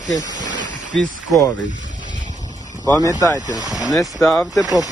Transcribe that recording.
Пісковий. Пам'ятайте, не ставте.